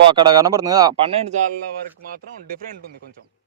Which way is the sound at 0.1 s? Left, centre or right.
Centre.